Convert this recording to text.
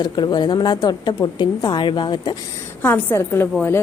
Circle പോലെ നമ്മൾ ആ തൊട്ട പൊട്ടിന് താഴ്ഭാഗത്ത് ഹാഫ് സർക്കിൾ പോലെ.